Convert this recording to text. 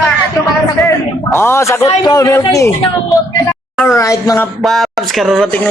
Oh, sagot ko, milk tea. Alright, mga paps, kararating.